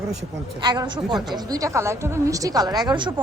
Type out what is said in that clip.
1150। 1150, দুইটা কালার, একটা হবে মিষ্টি কালার, 1150।